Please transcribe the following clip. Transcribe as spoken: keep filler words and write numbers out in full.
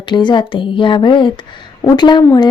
जाते. या वेळेत उठल्यामुळे.